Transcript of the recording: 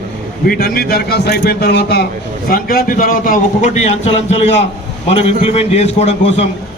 వీటన్ని దరఖాస్తు అయిపోయిన తర్వాత సంక్రాంతి తర్వాత ఒక్కొక్కటి అంచెలంచెలుగా మనం ఇంప్లిమెంట్ చేసుకోవడం కోసం.